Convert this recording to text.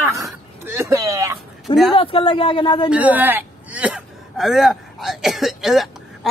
তুমি আজকাল লাগে আগে না জানি। আমি।